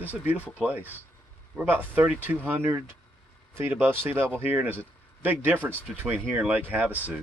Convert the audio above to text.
This is a beautiful place. We're about 3,200 feet above sea level here, and there's a big difference between here and Lake Havasu.